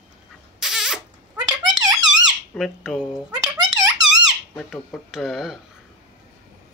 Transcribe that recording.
مٺو مٺو پٽ.